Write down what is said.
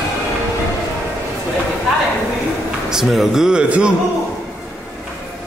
Smell good too.